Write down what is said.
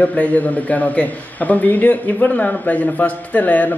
Play ചെയ്തുകൊണ്ടിരിക്കുകയാണ്. Okay, അപ്പം video ഇവിടെ നിന്നാണ് പ്ലേ ചെയ്യുന്നത്. ഫസ്റ്റത്തെ ലെയറിന്.